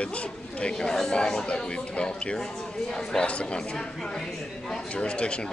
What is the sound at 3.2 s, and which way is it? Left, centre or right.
Speech, left.